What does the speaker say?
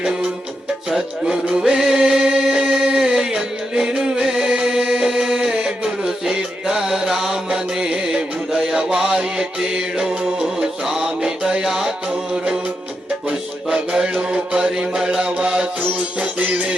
ಸದ್ಗುರುವೇ ಎಲ್ಲಿರುವೆ? ಗುರು ಸಿದ್ಧರಾಮನೇ ಉದಯವಾಯಿತೇಳು, ಸ್ವಾಮಿ ದಯಾ ತೋರು. ಪುಷ್ಪಗಳು ಪರಿಮಳವ ಸೂಸುತ್ತಿವೆ.